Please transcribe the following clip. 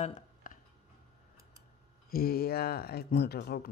Ja, ik moet er ook.